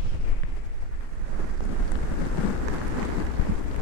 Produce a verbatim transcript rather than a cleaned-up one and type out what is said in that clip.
(no speech)